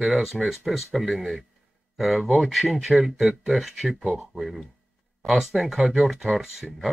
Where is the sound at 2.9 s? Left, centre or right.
Centre.